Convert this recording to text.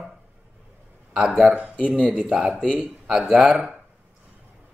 Agar ini ditaati, agar